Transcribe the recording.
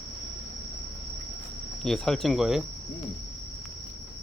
이게 살찐 거예요? 응.